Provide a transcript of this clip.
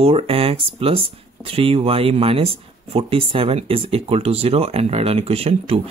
4x plus 3y minus 47 is equal to 0, and write down equation 2.